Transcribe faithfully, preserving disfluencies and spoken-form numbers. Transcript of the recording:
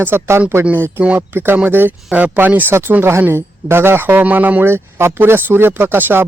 ताण पडणे किंवा पिकामध्ये अ, पाणी साचून राहणे, ढगाळ हवामानामुळे अपुऱ्या सूर्यप्रकाशा.